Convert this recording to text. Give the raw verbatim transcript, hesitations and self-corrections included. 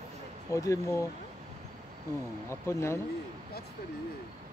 어디 뭐, 어, 아팠냐? 까치들이.